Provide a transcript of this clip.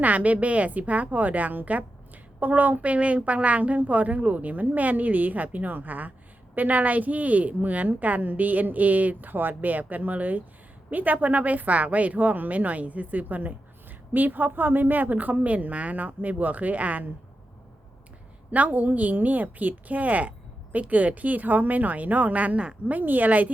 หน้าแบ้ๆสิพาพ่อดังกับปองลงเปงเลงปังลางทั้งพ่อทั้งลูกนี่มันแม่นอีหลีค่ะ พี่น้องค่ะ เป็นอะไรที่เหมือนกัน DNA ถอดแบบกันมาเลย มีแต่เพิ่นเอาไปฝากไว้ท้องแม่หน่อยซื่อๆเพิ่นน่ะ มีพ่อพ่อแม่แม่เพิ่นคอมเมนต์มาเนาะแม่บัวเคยอ่าน น้องอุ๋งหญิงเนี่ยผิดแค่ไปเกิดที่ท้องแม่หน่อยนอกนั้นน่ะ ไม่มีอะไรที่